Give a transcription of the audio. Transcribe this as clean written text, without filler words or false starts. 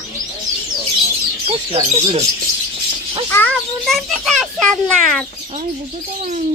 Hoş geldiniz. Buyurun. Aa, burada da tavşanlar. Ay, burada da varmış.